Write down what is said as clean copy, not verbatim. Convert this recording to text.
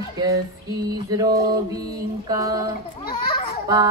Štěstí z Robínka.